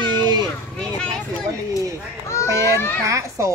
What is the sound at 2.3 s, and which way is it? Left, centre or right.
Speech, left.